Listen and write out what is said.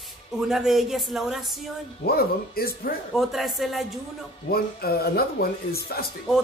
Una de ellas es la oración. One of them is prayer. Otra es el ayuno. Another one is fasting.